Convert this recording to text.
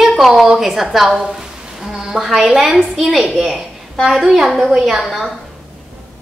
一個其實就唔係 lambskin 嚟嘅，但係都印到個印啦。